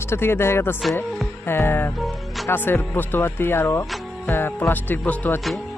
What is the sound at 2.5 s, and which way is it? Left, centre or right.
Speech, left.